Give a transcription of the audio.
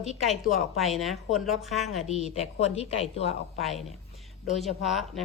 ที่ไกลตัวออกไปนะ คนรอบข้างอะดี แต่คนที่ไกลตัวออกไปเนี่ย โดยเฉพาะนะ